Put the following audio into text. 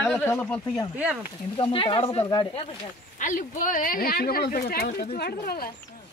ಕಲ್ಲು ಪಲ್ ತೆಗಿಯೋಣ. ಇಂದ್ಕ ಮುಂದೆ ಆಡ್ಬೇಕಲ್ಲ ಗಾಡಿ. ಅಲ್ಲಿ. ಸಿಗಬಲ್ಲ. ಹೊಡೆದ್ರಲ್ಲ.